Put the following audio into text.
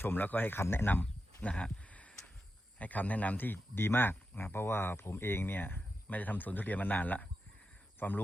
ชมแล้วก็ให้คำแนะนำนะฮะ ให้คำแนะนำที่ดีมากนะเพราะว่าผมเองเนี่ยไม่ได้ทำสวนทุเรียนมานานละ ความรู้